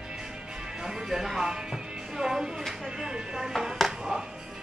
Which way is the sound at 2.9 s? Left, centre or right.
Right.